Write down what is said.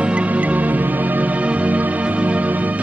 (no speech)